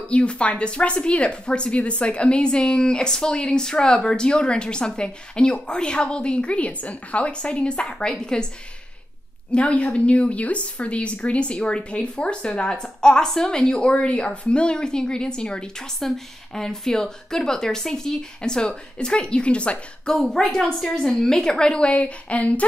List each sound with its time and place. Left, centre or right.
0.1 s a woman's voice: left
9.5 s a woman's voice: left
20.2 s a woman's voice: centre; by 22.7 s left